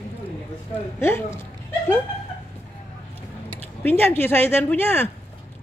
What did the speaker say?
Eh? Tu? Pinjam Cik Saizan punya.